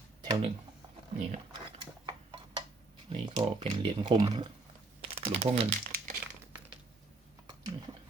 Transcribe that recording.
แถวหนึ่ง นี่ฮะ นี่ก็เป็นเหรียญคม หลวงพ่อเงิน